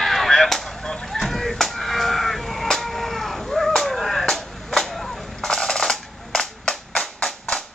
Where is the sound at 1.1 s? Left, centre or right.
Centre.